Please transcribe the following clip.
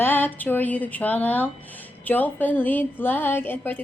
Back to our YouTube channel, Jofen Lyn Vlog. And for